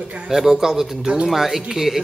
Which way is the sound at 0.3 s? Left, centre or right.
Centre.